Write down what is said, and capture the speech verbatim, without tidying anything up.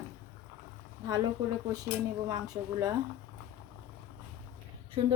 ভালো করে কষিয়ে নেব মাংসগুলা। সুন্দর।